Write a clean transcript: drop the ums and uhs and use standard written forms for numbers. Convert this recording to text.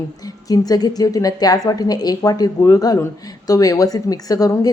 चिंच घेतली होती ना, त्याच वाटीने एक वाटी गूळ घालून तो व्यवस्थित मिक्स करून घेतला.